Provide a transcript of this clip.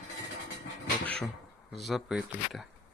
Так що запитуйте.